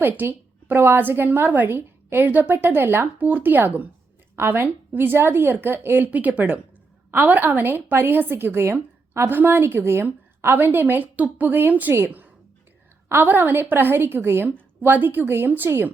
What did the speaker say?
പറ്റി പ്രവാചകന്മാർ വഴി എഴുതപ്പെട്ടതെല്ലാം പൂർത്തിയാകും. അവൻ വിജാതീയർക്ക് ഏൽപ്പിക്കപ്പെടും. അവർ അവനെ പരിഹസിക്കുകയും അപമാനിക്കുകയും അവന്റെ മേൽ തുപ്പുകയും ചെയ്യും. അവർ അവനെ പ്രഹരിക്കുകയും വധിക്കുകയും ചെയ്യും.